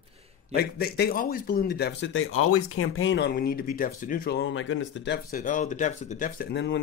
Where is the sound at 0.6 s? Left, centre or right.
Left.